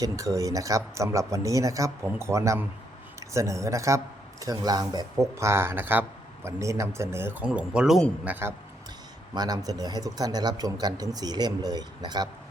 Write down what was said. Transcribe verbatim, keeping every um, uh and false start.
ช่นเคยนะครับสำหรับวันนี้นะครับผมขอนำ เสนอนะครับ เครื่องรางแบบพกพานะครับ วันนี้นำเสนอของหลวงพ่อลุ่งนะครับ มานำเสนอให้ทุกท่านได้รับชมกันถึงสี่เล่มเลยนะครับ